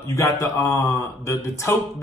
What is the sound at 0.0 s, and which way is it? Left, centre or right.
Speech, left.